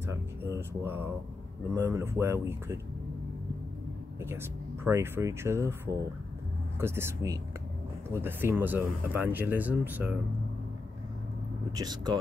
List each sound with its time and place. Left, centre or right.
0.0 s speech: centre
4.8 s speech: centre
6.8 s speech: centre
11.7 s speech: centre